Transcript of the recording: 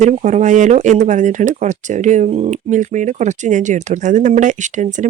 കുറവായാലോ എന്ന് പറഞ്ഞിട്ടാണ് കുറച്ച് ഒരു മിൽക്ക് മെയ്ഡ് കുറച്ച് ഞാൻ ചേർത്ത് കൊടുത്തത്. അത് നമ്മുടെ ഇഷ്ടാനുസരണം.